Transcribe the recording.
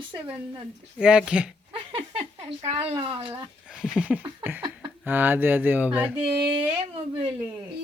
ಬಂದದ್ದು. ಯಾಕೆ? ಕಾಲು ನೋವಲ್ಲ. ಹಾಂ, ಅದೇ ಅದೇ ಮೊಬೈಲ್. ಅದೇ ಮೊಬೈಲ್.